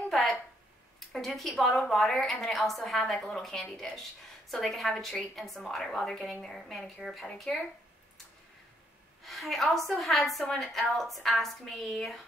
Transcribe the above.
But I do keep bottled water, and then I also have like a little candy dish so they can have a treat and some water while they're getting their manicure or pedicure. I also had someone else ask me